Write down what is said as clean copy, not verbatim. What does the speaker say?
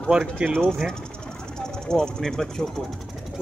वर्ग के लोग हैं वो अपने बच्चों को।